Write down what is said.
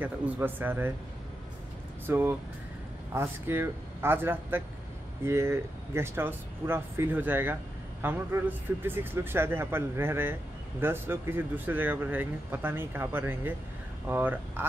किया था उस बस से आ रहे हैं। सो आज रात तक ये गेस्ट हाउस पूरा फिल हो जाएगा। हम लोग टोटल 56 लोग शायद यहाँ पर रह रहे हैं, 10 लोग किसी दूसरे जगह पर रहेंगे, पता नहीं कहाँ पर रहेंगे। और।